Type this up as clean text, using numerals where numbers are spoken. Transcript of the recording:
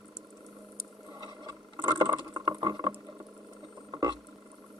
(no speech)